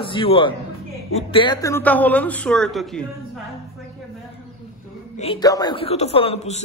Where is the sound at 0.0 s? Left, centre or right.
Centre.